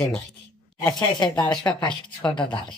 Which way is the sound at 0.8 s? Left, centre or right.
Centre.